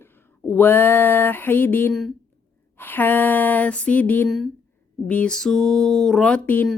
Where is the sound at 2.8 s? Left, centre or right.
Centre.